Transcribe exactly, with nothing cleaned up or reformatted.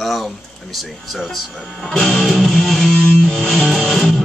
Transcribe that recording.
Um, let me see. So it's... Uh,